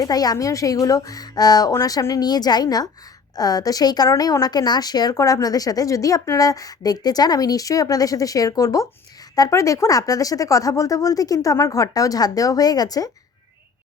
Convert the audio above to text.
তাই আমিও সেইগুলো ওনার সামনে নিয়ে যাই না। তো সেই কারণেই ওনাকে না শেয়ার করা আপনাদের সাথে। যদি আপনারা দেখতে চান আমি নিশ্চয়ই আপনাদের সাথে শেয়ার করব। তারপরে দেখুন আপনাদের সাথে কথা বলতে বলতে কিন্তু আমার ঘরটাও ঝাড় দেওয়া হয়ে গেছে।